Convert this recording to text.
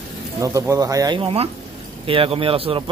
No te puedo dejar ahí, mamá. Que ya la comida los otros.